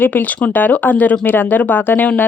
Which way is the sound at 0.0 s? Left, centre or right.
Left.